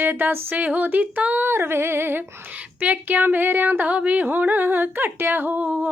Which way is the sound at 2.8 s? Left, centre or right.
Right.